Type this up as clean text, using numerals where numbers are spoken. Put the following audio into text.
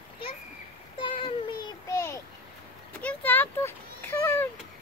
Give them me big. Give that. Come on.